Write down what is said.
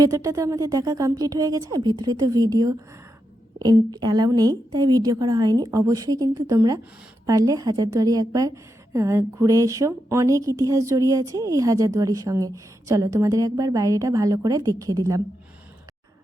ভেতরটা তো আমাদের দেখা কমপ্লিট হয়ে গেছে, আর ভেতরে তো ভিডিও অ্যালাউ নেই, তাই ভিডিও করা হয়নি। অবশ্যই কিন্তু তোমরা পারলে হাজারদুয়ারি একবার ঘুরে এসো, অনেক ইতিহাস জড়িয়ে আছে এই হাজারদুয়ারির সঙ্গে। চলো তোমাদের একবার বাইরেটা ভালো করে দেখিয়ে দিলাম।